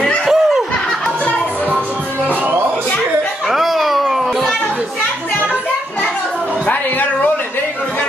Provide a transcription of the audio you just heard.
Oh, shit. Oh. Patty, you gotta roll it. There you go. You gotta